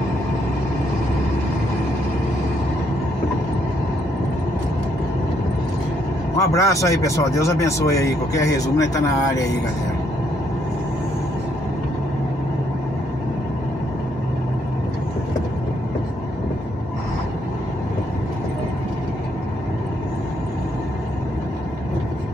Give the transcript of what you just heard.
Um abraço aí, pessoal. Deus abençoe aí. Qualquer resumo, nós tá na área aí, galera.